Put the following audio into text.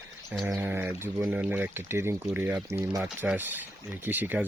যুব উন্নয়নের একটা ট্রেনিং করে আপনি মাছ চাষ, এই কৃষিকাজ।